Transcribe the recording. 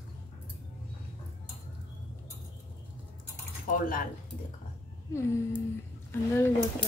और लाल देखो। अंदर भी बहुत।